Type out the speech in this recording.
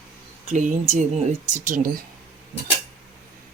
Clean ചെയ്ത് വെച്ചിട്ടുണ്ട്.